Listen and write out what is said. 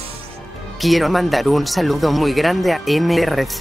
Quiero mandar un saludo muy grande a MRC.